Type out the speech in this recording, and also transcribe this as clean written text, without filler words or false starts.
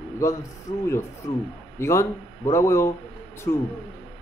이건 through죠, through. 이건 뭐라고요? True.